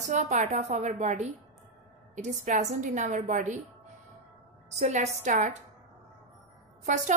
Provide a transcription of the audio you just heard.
Also a part of our body. It is present in our body. So let's start. First of